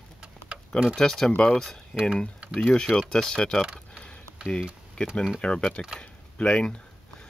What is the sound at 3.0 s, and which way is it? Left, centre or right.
Speech, centre.